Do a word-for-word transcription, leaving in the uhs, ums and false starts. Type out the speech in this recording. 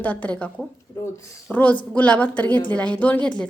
अत्तर आहे काकू? रोज. रोज गुलाब अत्तर घेतलेला आहे, दोन घेतले.